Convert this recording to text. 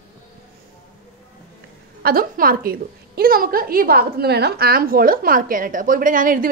അതും മാർക്ക് ചെയ്തു. ഇനി നമുക്ക് ഈ ഭാഗത്തുനിന്ന് വേണം arm hole mark ചെയ്യാനായിട്ട്. അപ്പോൾ ഇവിടെ ഞാൻ എഴുതി